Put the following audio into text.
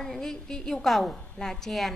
Những cái yêu cầu là chèn.